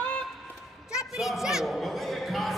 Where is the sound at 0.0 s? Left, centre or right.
Centre.